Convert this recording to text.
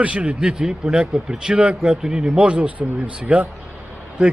Свършили дните по някаква причина, която ние не можем да установим сега, тъй